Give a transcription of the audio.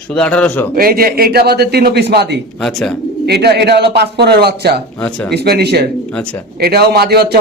শুধু 1800। এই যে এইটা বাদে 3 পিস মাদি। আচ্ছা। এটা হলো পাসপোর্টের বাচ্চা। আচ্ছা। স্প্যানিশের। আচ্ছা। এটাও মাদি বাচ্চা।